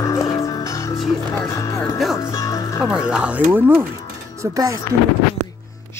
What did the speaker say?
Dance, because she is part dose of our Lollywood movie. So bask in the glory.